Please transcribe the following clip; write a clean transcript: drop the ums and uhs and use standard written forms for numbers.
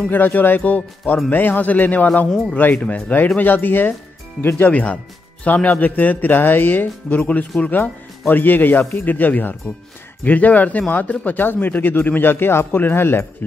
खेड़ा चौराहे को, और मैं यहाँ से लेने वाला हूँ राइट में। राइट में जाती है गिरजा विहार। सामने आप देखते हैं तिराहा है ये गुरुकुल स्कूल का, और ये गई आपकी गिरजा विहार को। गिरजा विहार से मात्र 50 मीटर की दूरी में जाके आपको लेना है लेफ्ट।